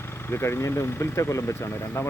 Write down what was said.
ഇത് കഴിഞ്ഞതിന്റെ മുമ്പിലത്തെ കൊല്ലം വെച്ചാണ് രണ്ടാം.